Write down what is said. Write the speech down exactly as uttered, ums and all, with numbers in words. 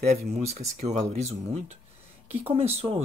Escreve músicas que eu valorizo muito, que começou a